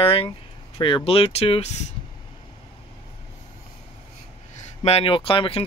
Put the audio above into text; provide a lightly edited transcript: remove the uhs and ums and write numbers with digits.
For your Bluetooth, manual climate control.